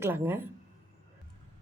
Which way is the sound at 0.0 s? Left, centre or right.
Centre.